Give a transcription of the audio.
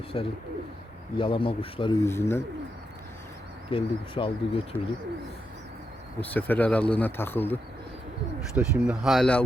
Arkadaşların yalama kuşları yüzünden geldi, kuşu aldı götürdü. O sefer aralığına takıldı. Kuş da şimdi hala.